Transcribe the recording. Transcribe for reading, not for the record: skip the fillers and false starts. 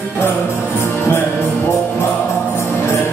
Met een Bokma.